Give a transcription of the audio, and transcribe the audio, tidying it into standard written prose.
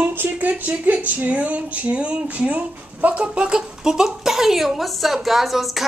Chicka chicka choo choo choo. Bucka bucka ba ba bam. What's up, guys?